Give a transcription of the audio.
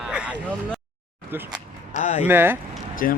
Dur. Ay. Ne? Canım.